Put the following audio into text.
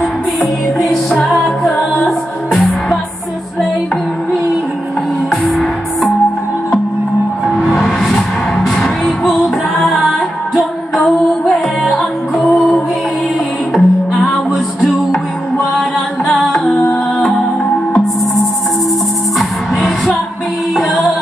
Me the shackles, back to slavery. Crippled, I don't know where I'm going. I was doing what I love. They trapped me up.